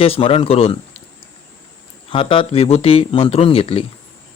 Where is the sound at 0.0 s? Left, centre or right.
Left.